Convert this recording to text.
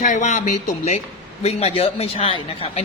ใช่ว่ามีตุ่มเล็กวิ่งมาเยอะไม่ใช่นะครับ